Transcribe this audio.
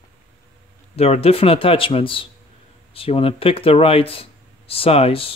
There are different attachments, so you want to pick the right size.